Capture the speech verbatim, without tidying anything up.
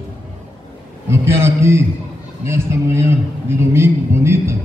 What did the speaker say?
Eu quero aqui, nesta manhã de domingo bonita,